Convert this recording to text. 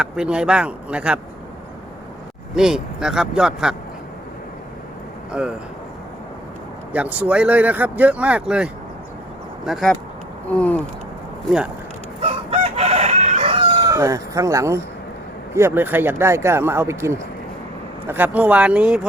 เป็นไงบ้างนะครับ นี่นะครับยอดผัก อย่างสวยเลยนะครับ เยอะมากเลย นะครับ เนี่ย นะข้างหลัง เพียบเลยใครอยากได้ก็มาเอาไปกิน นะครับ เมื่อวานนี้พอ